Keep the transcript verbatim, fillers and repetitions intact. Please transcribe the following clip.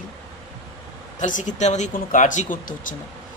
তাহলে সেক্ষেত্রে আমাদের কোনো কাজই করতে হচ্ছে না।